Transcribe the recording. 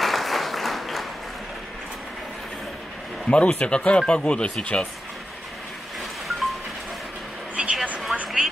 Маруся, какая погода сейчас? Сейчас в Москве.